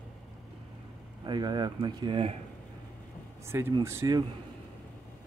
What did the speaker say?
Aí galera, como é que é? Cheio de morcego.